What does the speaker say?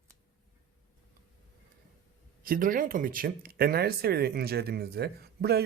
Hidrojen atomu için enerji seviyelerini incelediğimizde buraya